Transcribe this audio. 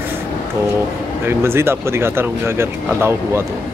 तो मज़ीद आपको दिखाता रहूँगा अगर अलाउ हुआ तो।